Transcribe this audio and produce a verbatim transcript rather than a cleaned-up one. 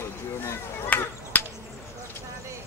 Girone.